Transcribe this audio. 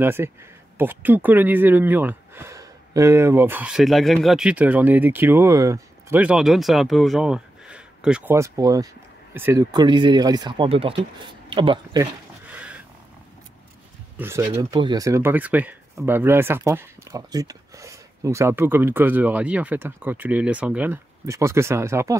Assez pour tout coloniser le mur là. Bon, c'est de la graine gratuite, j'en ai des kilos. Faudrait que je t'en donne ça un peu aux gens que je croise pour essayer de coloniser les radis serpents un peu partout. Ah bah, eh. Je savais même pas, c'est même pas fait exprès. Ah bah voilà un serpent. Ah, zut. Donc c'est un peu comme une cosse de radis en fait, hein, quand tu les laisses en graines. Mais je pense que c'est un serpent.